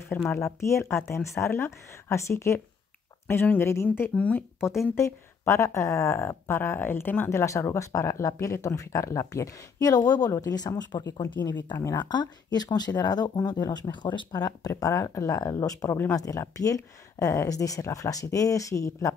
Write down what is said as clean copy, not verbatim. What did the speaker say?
Reafirmar la piel, a tensarla, así que es un ingrediente muy potente para el tema de las arrugas, para la piel y tonificar la piel. Y el huevo lo utilizamos porque contiene vitamina A y es considerado uno de los mejores para preparar los problemas de la piel, es decir, la flacidez y la